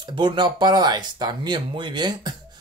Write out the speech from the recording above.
Burnout Paradise también muy bien.